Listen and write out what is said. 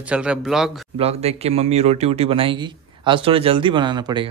चल रहा है ब्लॉग, ब्लॉग देख के मम्मी रोटी वोटी बनाएगी। आज थोड़ा जल्दी बनाना पड़ेगा।